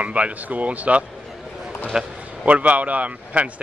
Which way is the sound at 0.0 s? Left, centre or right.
Right.